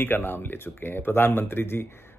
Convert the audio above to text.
का नाम ले चुके हैं, प्रधानमंत्री जी।